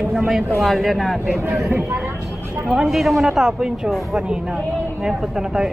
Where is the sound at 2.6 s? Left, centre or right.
Centre.